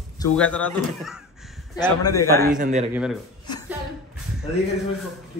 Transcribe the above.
चू गया तेरा तू। सबने देखा है। परमिशन दे रखी है मेरे को।